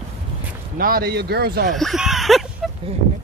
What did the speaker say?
Nah, they're your girl's house.